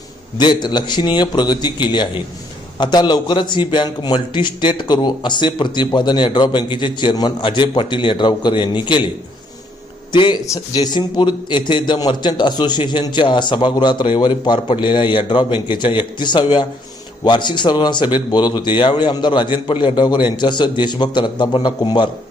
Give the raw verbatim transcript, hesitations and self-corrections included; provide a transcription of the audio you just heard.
देत लक्षणीय प्रगती केली आहे. आता लवकरच ही bank multi state करू, असे प्रतिपादन यड्राव बँकेचे चेअरमन अजय पाटील यड्रावकर यांनी केले. ते जयसिंगपूर येथे the merchant असोसिएशनच्या सभागृहात रविवारी पार पडलेल्या यड्राव बँकेच्या एकतीसाव्या वार्षिक सर्वसाधारण सभेत बोलत होते. यावेळी आमदार राजेंद्र पाटील यड्रावकर यांच्यासह देशभक्त रत्नाप्पा कुंभार.